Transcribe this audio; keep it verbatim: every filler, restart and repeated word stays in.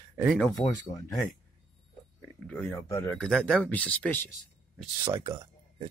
It ain't no voice going, hey, you know, better, because that, that would be suspicious. It's just like a,